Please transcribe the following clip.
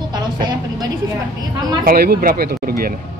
Kalau saya pribadi sih seperti itu. Kalau Ibu berapa itu kerugiannya?